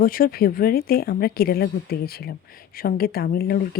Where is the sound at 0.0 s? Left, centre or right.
Left.